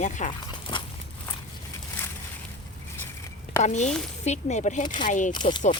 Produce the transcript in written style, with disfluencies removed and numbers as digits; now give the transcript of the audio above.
เนี่ยค่ะ ตอนนี้ fig ในประเทศไทยสดๆ